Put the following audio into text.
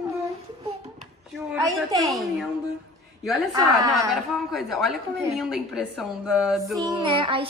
Que bom. Juro, aí tá tão lindo. E olha só, não, agora falar uma coisa. Olha como é linda a impressão do... Sim, né? A